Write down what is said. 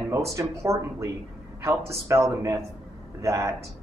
And most importantly, help dispel the myth that